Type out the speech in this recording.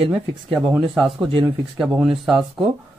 में फिक्स किया, बहमनी शाह को जेल में फिक्स किया, बहमनी शाह को।